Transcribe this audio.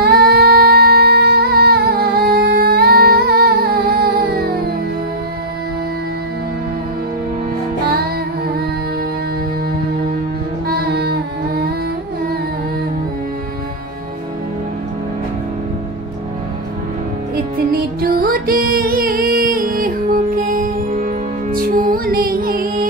इतनी टूटी हूँ के छू नहीं।